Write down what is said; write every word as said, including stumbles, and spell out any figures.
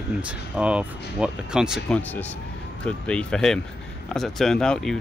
Of what the consequences could be for him. As it turned out, he